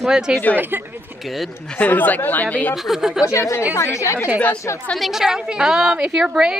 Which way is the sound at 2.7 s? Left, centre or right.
Centre.